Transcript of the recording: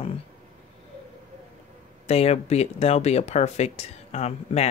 They'll be a perfect match.